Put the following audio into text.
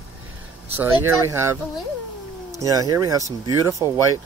So here we have, yeah, here we have some beautiful white